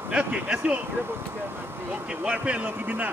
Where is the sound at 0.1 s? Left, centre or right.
Centre.